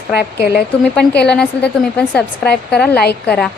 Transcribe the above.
Subscribe केलं आहे. तुम्ही पण केलं नसेल तर तुम्ही पण सबस्क्राईब करा, लाईक करा.